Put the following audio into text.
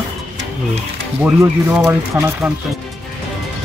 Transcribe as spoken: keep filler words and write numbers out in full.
बोरियो जीरवाबाड़ी थाना कांचन।